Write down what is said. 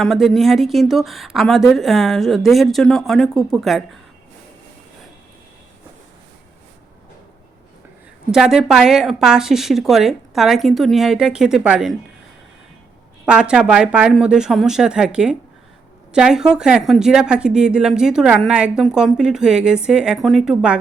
আমাদের নিহারি কিন্তু আমাদের দেহের জন্য অনেক উপকার। যাদের পা শিরশির করে তারা কিন্তু নিহারিটা খেতে পারেন। পা চাবায়, পায়ের মধ্যে সমস্যা থাকে। যাই হোক, এখন জিরা ফাঁকি দিয়ে দিলাম। যেহেতু রান্না একদম কমপ্লিট হয়ে গেছে, এখন একটু।